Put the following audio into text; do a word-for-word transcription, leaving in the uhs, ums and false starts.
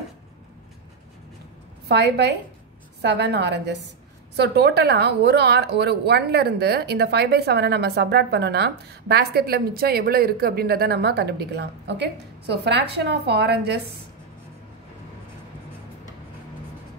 Five by seven oranges. So டோட்டலாக ஒரு R ஒரு ஒன்லேருந்து இந்த ஃபைவ் பை செவனை நம்ம சப்ராக்ட் பண்ணோன்னா பேஸ்கெட்டில் மிச்சம் எவ்வளோ இருக்குது அப்படின்றத நம்ம கண்டுபிடிக்கலாம். Okay, so fraction of oranges.